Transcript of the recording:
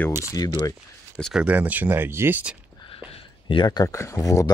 Делаю с едой. То есть, когда я начинаю есть, я как вурдалак.